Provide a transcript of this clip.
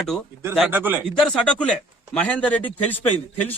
ఇద్దరు సడ్డకులే. మహేందర్ రెడ్డికి తెలిసిపోయింది. తెలిసి.